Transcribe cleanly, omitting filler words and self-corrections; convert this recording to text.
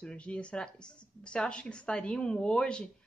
Cirurgia? Você acha que eles estariam hoje?